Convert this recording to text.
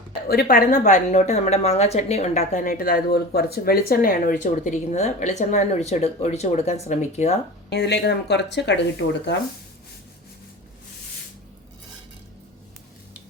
ഒരു പരന്ന പാനിലോട്ട് നമ്മുടെ മാങ്ങാ ചട്നി ഉണ്ടാക്കാനായിട്ട് അതുപോലെ കുറച്ച് വെളിച്ചെണ്ണയാണ് ഒഴിച്ചു കൊടുത്തിരിക്കുന്നത്. വെളിച്ചെണ്ണ തന്നെ ഒഴിച്ചു കൊടുക്കാൻ ശ്രമിക്കുക. ഇതിലേക്ക് നമുക്ക് കുറച്ച് കടുകിട്ട് കൊടുക്കാം.